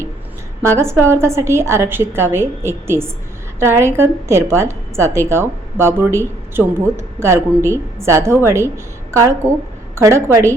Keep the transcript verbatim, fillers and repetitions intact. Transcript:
मागास प्रवर्गासाठी आरक्षित गावे एकतीस: राळेगण थेरपाल, जातेगाव, बाबुर्डी, चोंभूत, गारगुंडी, जाधववाडी, काळकूप, खडकवाडी.